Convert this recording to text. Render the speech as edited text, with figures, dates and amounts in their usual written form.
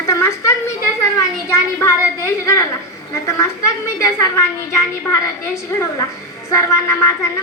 नतमस्तक मी त्या सर्वांनी ज्यांनी भारत देश घडवला. नतमस्तक मी त्या सर्वांनी ज्यांनी भारत देश घडवला. सर्वांना माझा.